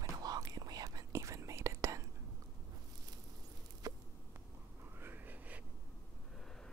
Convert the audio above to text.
Along and we haven't even made a dent.